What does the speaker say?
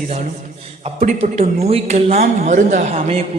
செய்தாலும் அப்படிப்பட்ட நோய்க்கெல்லாம் மருந்தாக அமையக்கூடிய.